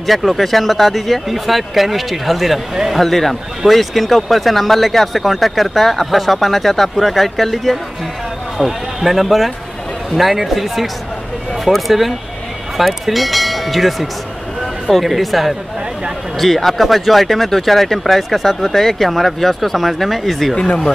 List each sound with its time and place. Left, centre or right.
0.0 s speech: centre
20.5 s speech: left